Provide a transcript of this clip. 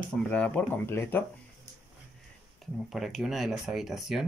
Alfombrada por completo. Tenemos por aquí una de las habitaciones.